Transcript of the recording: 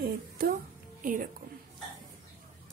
এই তো এরকম।